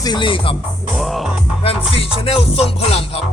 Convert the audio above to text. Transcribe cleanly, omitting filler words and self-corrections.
ซีรีส์ครับ แผ่น4 Channel ทรงพลังครับ